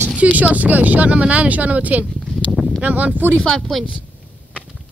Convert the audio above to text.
Two shots to go, shot number 9 and shot number 10. And I'm on 45 points.